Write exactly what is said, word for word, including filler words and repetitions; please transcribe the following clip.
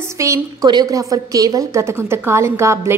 Fame choreographer Keval గత కొంతకాలంగా blood.